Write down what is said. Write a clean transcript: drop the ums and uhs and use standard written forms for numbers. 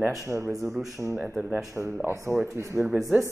National resolution and the national authorities will resist.